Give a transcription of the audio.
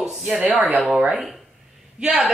Yeah, they are yellow, right? Yeah,